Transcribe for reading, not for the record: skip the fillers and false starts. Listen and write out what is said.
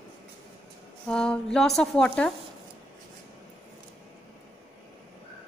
Loss of water.